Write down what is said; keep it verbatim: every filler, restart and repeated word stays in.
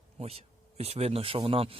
Ось. Ось видно, що вона.